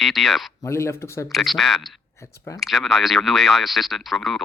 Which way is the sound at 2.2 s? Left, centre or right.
Centre.